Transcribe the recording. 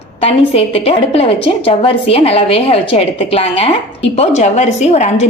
தண்ணி சேர்த்துட்டு அடுப்பில் வச்சு ஜவ்வரிசியை நல்லா வேக வச்சு எடுத்துக்கலாங்க. இப்போ ஜவ்வரிசி ஒரு 5